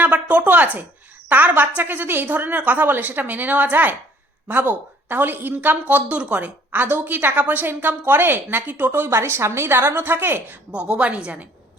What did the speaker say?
আবার টোটো আছে, তার বাচ্চাকে যদি এই ধরনের কথা বলে সেটা মেনে নেওয়া যায়? ভাবো তাহলে ইনকাম কদ্দূর করে, আদৌ কি টাকা পয়সা ইনকাম করে নাকি টোটো ওই বাড়ির সামনেই দাঁড়ানো থাকে, ভগবানই জানে।